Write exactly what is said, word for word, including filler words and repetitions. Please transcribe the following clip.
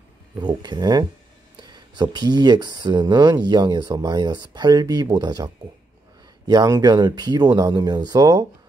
이렇게. 그래서 비엑스는 이항에서 마이너스 팔 비보다 작고 양변을 b로 나누면서.